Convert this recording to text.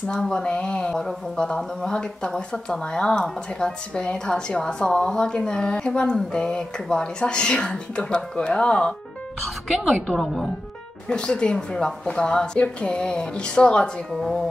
지난번에 여러분과 나눔을 하겠다고 했었잖아요. 제가 집에 다시 와서 확인을 해봤는데 그 말이 사실이 아니더라고요. 5개인가 있더라고요. 랩소디 인 블루 악보가 이렇게 있어가지고.